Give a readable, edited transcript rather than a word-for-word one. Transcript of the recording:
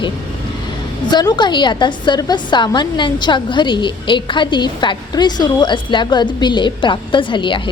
जणू काही आता सर्वसामान्यांच्या घरी एखादी फॅक्टरी सुरू असल्यागत बिले प्राप्त झाली आहेत.